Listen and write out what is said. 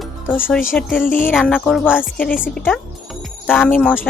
তো সরিষার তেল দিয়েই রান্না করব আজকের রেসিপিটা। তো আমি মশলা।